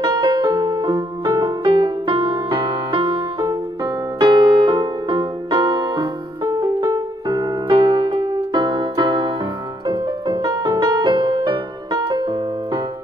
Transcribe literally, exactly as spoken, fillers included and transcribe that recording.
(no speech)